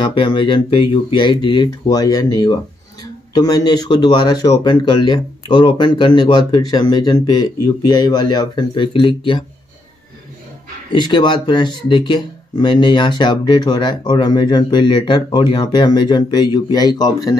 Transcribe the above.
यहाँ पे अमेजन पे UPI delete हुआ या नहीं हुआ। तो मैंने इसको दोबारा से ओपन कर लिया और ओपन करने के बाद फिर से अमेजन पे UPI वाले ऑप्शन पे क्लिक किया। इसके बाद फ्रेंड्स देखिए मैंने यहाँ से अपडेट हो रहा है और अमेजन पे लेटर और यहाँ पे अमेजन पे UPI का ऑप्शन।